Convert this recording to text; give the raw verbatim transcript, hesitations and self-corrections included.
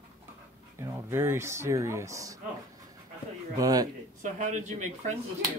You know, very serious. But So how did you make friends with me?